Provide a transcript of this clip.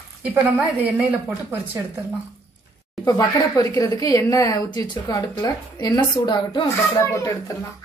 இப்போ நம்ம இதை எண்ணெயில் போட்டு பொரிச்சு எடுத்துடலாம். இப்போ பக்கடா பொரிக்கிறதுக்கு எண்ணெய் ஊற்றி வச்சிருக்கோம் அடுப்பில். எண்ணெய் சூடாகட்டும், பக்கடா போட்டு எடுத்துடலாம்.